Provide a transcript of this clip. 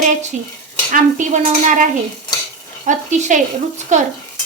याची आमटी बनवणार आहे. अतिशय रुचकर.